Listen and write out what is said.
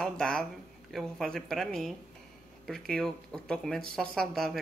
Saudável, eu vou fazer pra mim, porque eu tô comendo só saudável.